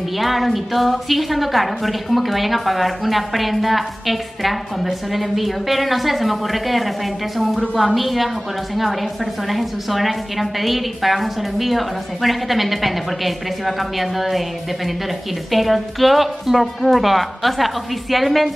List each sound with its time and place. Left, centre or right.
0.2 s a woman's voice: centre
15.5 s a woman's voice: centre